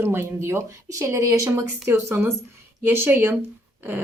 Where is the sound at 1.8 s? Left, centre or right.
Right.